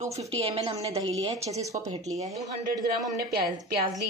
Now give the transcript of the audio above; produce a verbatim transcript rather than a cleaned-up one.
To fifty M L हमने दही लिया है, अच्छे से इसको फेंट लिया है। Two hundred gram हमने प्याज प्याज ली।